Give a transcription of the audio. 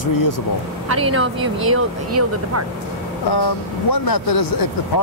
Reusable. How do you know if you've yielded the part? One method is if the part